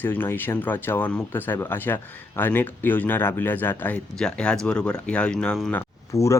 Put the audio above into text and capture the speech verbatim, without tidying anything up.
योजना, यशवंतराव चव्हाण मुक्तासाहेब अशा अनेक योजना राबविल्या जात आहेत. ज्या ह्याचबरोबर ह्या योजनांना पूरक.